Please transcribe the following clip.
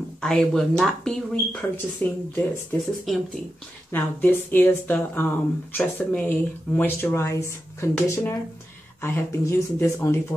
I will not be repurchasing this. This is empty. Now, this is the Tresemme Moisturize Conditioner. I have been using this only for